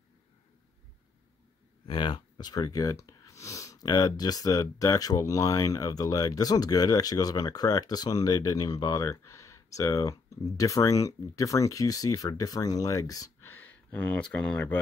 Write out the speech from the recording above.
Yeah, that's pretty good. Just the actual line of the leg. This one's good. It actually goes up in a crack. This one, they didn't even bother. So, differing QC for differing legs. I don't know what's going on there, but.